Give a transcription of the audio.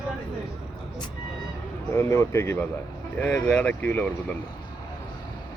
কে কি বাজায় এ জায়গাটা কি হলো আবার বুঝলাম না।